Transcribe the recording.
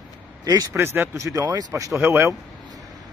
Ex-presidente dos Gideões, pastor Reuel.